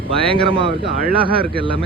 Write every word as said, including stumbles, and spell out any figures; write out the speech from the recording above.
பயங்கரமாக இருக்குது, அழகாக இருக்குது எல்லாமே.